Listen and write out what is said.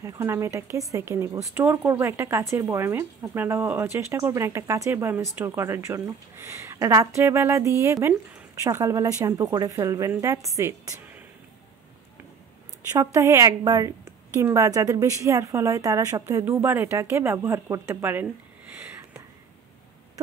এখন আমি এটাকে সেকে নেব, স্টোর করব একটা কাচের বয়ামে। আপনারাও চেষ্টা করবেন একটা কাচের বয়ামে স্টোর করার জন্য। রাত্রেবেলা দিয়ে সকালবেলা শ্যাম্পু করে ফেলবেন, that's it. সপ্তাহে একবার কিংবা যাদের বেশি হেয়ার ফল হয় তারা সপ্তাহে দুবার এটাকে ব্যবহার করতে পারেন। তো।